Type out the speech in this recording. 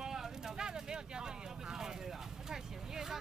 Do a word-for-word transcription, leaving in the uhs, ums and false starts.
辣的没有加酱油，不太行，因为。